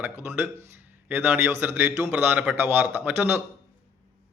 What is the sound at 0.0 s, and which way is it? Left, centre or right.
A man's voice, right.